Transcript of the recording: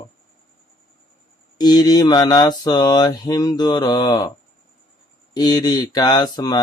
ইরি মানাস হিমদুর, ইরি কাজ।